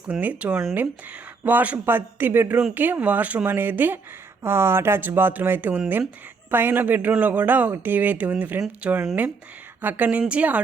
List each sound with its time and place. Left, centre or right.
0.1 s a woman's voice: centre